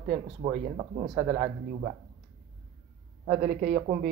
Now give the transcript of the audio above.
أسبوعيا. بقدونس هذا العادي اللي يباع، هذا لكي يقوم.